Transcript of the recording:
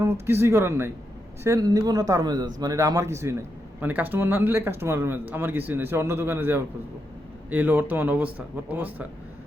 কিছুই করার নাই, সে নিব না তার মেজাজ, মানে এটা আমার কিছুই নাই, মানে কাস্টমার না নিলে কাস্টমারের মেজাজ, আমার কিছুই নাই, সে অন্য দোকানে যাওয়ার খুঁজবো। এই হলো বর্তমান অবস্থা।